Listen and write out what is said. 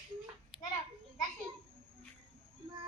দাঁড়াও, যাসি।